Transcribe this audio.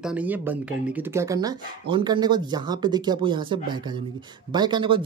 नहीं है बंद करने की। तो क्या करना है, ऑन करने के बाद यहाँ पे देखिए आपको यहाँ से बैक आ जाने की, बैक आने के बाद।